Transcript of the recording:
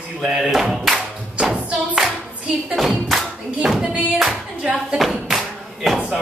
Let it all out. Just don't stop, let's keep the beat pumping, keep the beat up and drop the beat down. It's